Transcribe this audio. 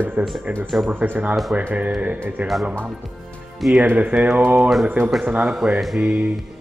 El deseo profesional, pues, es llegar lo más alto. Y el deseo personal, pues, ir.